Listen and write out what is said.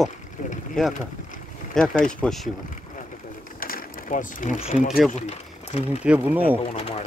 Ia că aici poți și vă. Și îmi trebuie nouă.